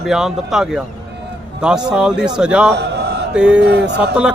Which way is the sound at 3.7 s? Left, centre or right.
Right.